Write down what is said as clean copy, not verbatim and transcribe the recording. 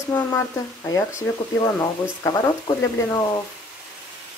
8 марта, а я себе купила новую сковородку для блинов.